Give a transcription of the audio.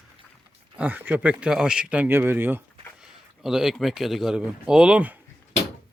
Ah, köpek de açlıktan geberiyor. O da ekmek yedi garibim. Oğlum.